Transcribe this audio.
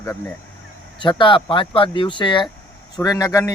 નગરને છતાં 5-5 દિવસે સુરેન્દ્રનગરની.